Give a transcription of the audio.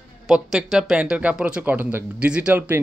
প্রত্যেকটা প্যান্টের কাপড় হচ্ছে কটন থাকবে, ডিজিটাল প্রিন্ট।